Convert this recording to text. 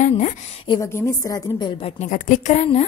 ඒ වගේම ඉස්සරහා තියෙන බෙල් බටන් එකත් ක්ලික් කරන්න.